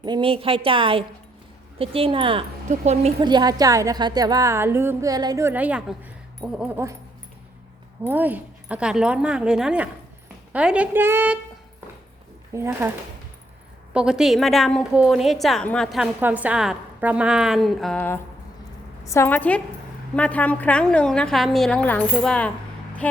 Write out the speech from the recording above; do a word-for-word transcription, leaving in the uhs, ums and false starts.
ไม่มีใครจ่าย แต่จริงนะทุกคนมีปัญญาจ่ายนะคะ แต่ว่าลืมด้วยอะไรด้วยหลายอย่าง โอ้ยโอ้ยโอ้ย โอ้ยอากาศร้อนมากเลยนะเนี่ย เฮ้ยเด็กๆ นี่นะคะ ปกติมาดามมงโพนี้จะมาทำความสะอาดประมาณเอ่อ สองอาทิตย์มาทำครั้งหนึ่งนะคะ มีหลังๆคือว่า